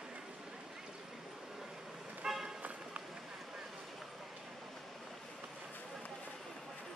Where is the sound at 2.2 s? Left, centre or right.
Centre.